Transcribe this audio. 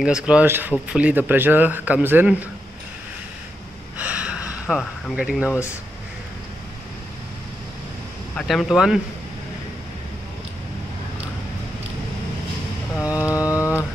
Fingers crossed, hopefully the pressure comes in. I'm getting nervous. Attempt 1.